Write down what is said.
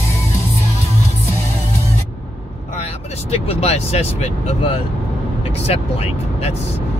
All right, I'm going to stick with my assessment of Accept Like. That's